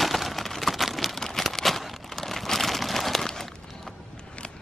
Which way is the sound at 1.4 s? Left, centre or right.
Centre.